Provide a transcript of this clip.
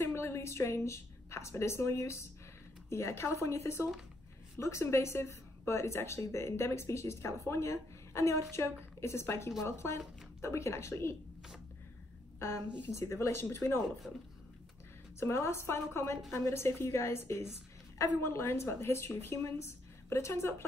Similarly strange past medicinal use. The California thistle looks invasive, but it's actually the endemic species to California, and the artichoke is a spiky wild plant that we can actually eat. You can see the relation between all of them. So my last final comment I'm going to say for you guys is everyone learns about the history of humans, but it turns out